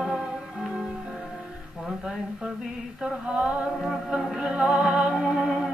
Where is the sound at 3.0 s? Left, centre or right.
Centre.